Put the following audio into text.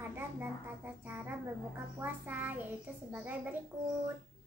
Adab dan tata cara berbuka puasa yaitu sebagai berikut.